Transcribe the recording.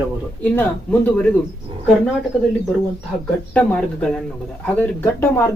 ಇನ್ನ ಮುಂದುವರೆದು ಕರ್ನಾಟಕದಲ್ಲಿ ಬರುವಂತಹ ಘಟ್ಟ ಮಾರ್ಗಗಳನ್ನು ನೋಡೋದು. ಹಾಗಾದ್ರೆ ಘಟ್ಟ ಮಾರ್ಗ.